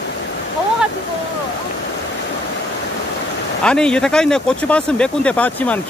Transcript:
더워가지고. 아니, 여태까지 내 고추밭은 몇 군데 봤지만.